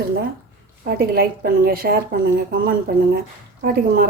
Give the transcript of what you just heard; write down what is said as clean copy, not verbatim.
இருந்தால் பாட்டிக்கு லைக் பண்ணுங்கள், ஷேர் பண்ணுங்கள், கமெண்ட் பண்ணுங்கள். பாட்டிக்கு.